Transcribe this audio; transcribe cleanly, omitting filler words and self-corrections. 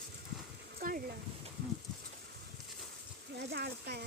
काढला. या झाड काय.